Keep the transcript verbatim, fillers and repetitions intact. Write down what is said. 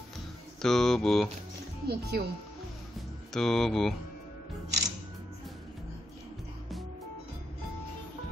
두부. 어머, 귀여워. 두부.